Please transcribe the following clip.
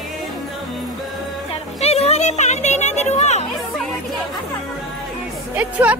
ଏ ରୁହ ରେ, ପାଣି ଦେଇନାହାନ୍ତି, ରୁହ। ଏ ଛୁଆ।